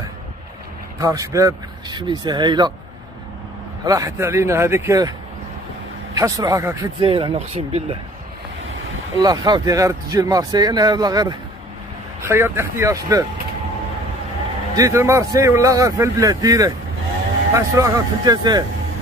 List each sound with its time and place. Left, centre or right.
0.9 s speech: centre
3.8 s speech: centre
6.1 s speech: centre
9.2 s speech: centre
14.8 s speech: centre